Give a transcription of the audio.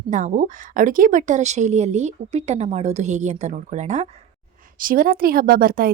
ನಾವು ಅಡುಗೆ ಭಟ್ಟರ ಶೈಲಿಯಲ್ಲಿ ಉಪ್ಪಿಟ್ಟನ್ನು ಮಾಡೋದು ಹೇಗೆ ಅಂತ ನೋಡ್ಕೊಳ್ಳೋಣ. ಶಿವರಾತ್ರಿ ಹಬ್ಬ ಬರ್ತಾ.